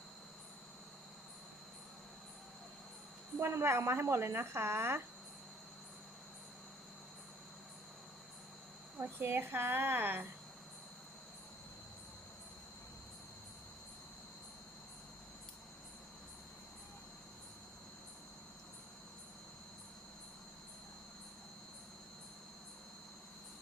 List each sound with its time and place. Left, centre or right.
3.3 s a woman's voice: right
9.0 s a woman's voice: right